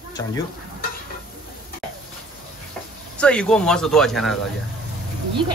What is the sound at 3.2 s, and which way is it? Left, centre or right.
Speech, centre.